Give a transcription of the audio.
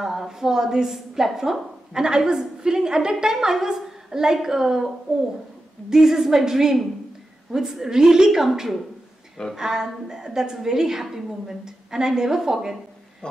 For this platform. And I was feeling, at that time I was like, oh, this is my dream, which really come true. Okay. And that's a very happy moment, and I never forget.